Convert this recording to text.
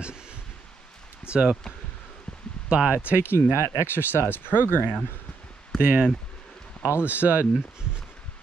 So by taking that exercise program, then all of a sudden